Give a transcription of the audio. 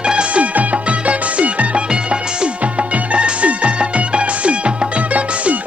(no speech)